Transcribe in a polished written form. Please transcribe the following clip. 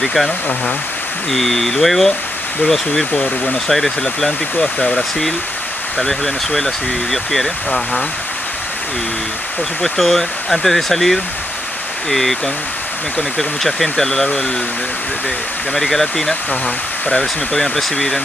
Americano. Y luego vuelvo a subir por Buenos Aires, el Atlántico, hasta Brasil, tal vez Venezuela, si Dios quiere. Y por supuesto, antes de salir, me conecté con mucha gente a lo largo de América Latina para ver si me podían recibir en